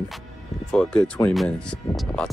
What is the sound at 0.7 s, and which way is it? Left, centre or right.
Speech, centre.